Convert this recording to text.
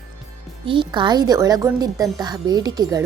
ಈ ಕಾಯಿದೆ ಒಳಗೊಂಡಿದ್ದಂತಹ ಬೇಡಿಕೆಗಳು.